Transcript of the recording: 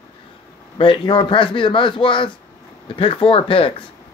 But you know what impressed me the most was? The pick four picks.